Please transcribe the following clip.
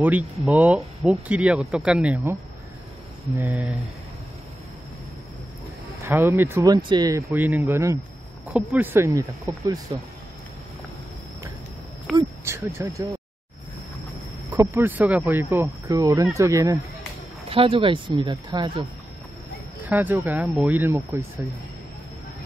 목 길이하고 똑같네요. 네. 다음에 두 번째 보이는 거는 코뿔소입니다. 코뿔소. 으차차차. 코뿔소가 보이고 그 오른쪽에는 타조가 있습니다. 타조가 모이를 먹고 있어요.